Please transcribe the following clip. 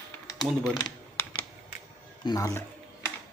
மூந்து பாரு. நாலு.